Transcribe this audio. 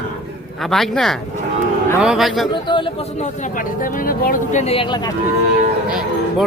আর ভাগনা, মামা ভাগনা। ছোট তো হলে পছন্দ হচ্ছে না পাটি, তাই মানে বড় দুটো নেই, 1 লাখ 8। বড়।